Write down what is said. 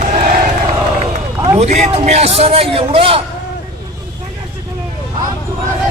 मोदी, तुम्ही असताना एवढं.